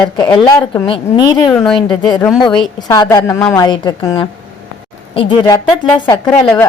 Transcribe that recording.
இருக்க எல்லாருக்குமே நீரிழிவு நோயின்றது ரொம்பவே சாதாரணமாக மாறிட்டு இருக்குங்க. இது ரத்தத்தில் சர்க்கரை அளவு